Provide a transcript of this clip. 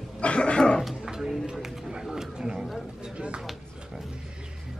No.